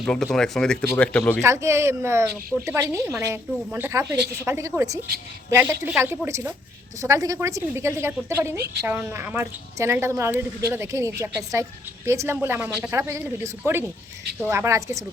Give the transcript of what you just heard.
ব্লগটা তোমরা একসঙ্গে দেখতে পাবে একটা ব্লগে। কালকে করতে পারিনি, মানে একটু মনটা খারাপ হয়ে গেছে। সকাল থেকে করেছি, বিড়ালটা অ্যাকচুয়ালি কালকে পড়েছিল, তো সকাল থেকে করেছি কিন্তু বিকেল থেকে আর করতে পারিনি, কারণ আমার চ্যানেলটা তোমরা অলরেডি ভিডিওটা দেখে নিয়েছি, একটা স্ট্রাইক পেয়েছিলাম বলে আমার মনটা খারাপ হয়ে গেছিলো, ভিডিও শ্যুট করিনি। তো আবার আজকে শুরু।